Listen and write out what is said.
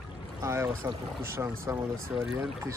A evo sad pokušavam samo da se orijentišem.